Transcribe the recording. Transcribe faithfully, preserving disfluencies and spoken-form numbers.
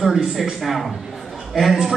thirty-six now. And it's pretty.